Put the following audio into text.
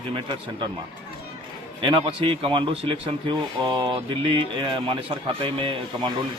રેજિમેન્ટલ સેન્ટરમાં. એના પછી કમાન્ડો સિલેક્શન થયું દિલ્હી માનેસર ખાતે. મેં કમાન્ડોની.